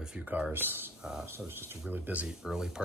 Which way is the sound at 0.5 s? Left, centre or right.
Right.